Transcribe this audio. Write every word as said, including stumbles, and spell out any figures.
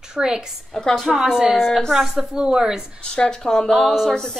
Tricks, across tosses, the floors, across the floors, stretch combos, all sorts of